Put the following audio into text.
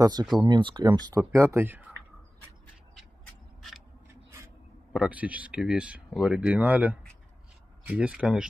Мотоцикл Минск М105. Практически весь в оригинале. Есть, конечно,